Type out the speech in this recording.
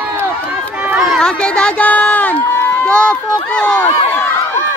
Okay, dagan. Go, focus.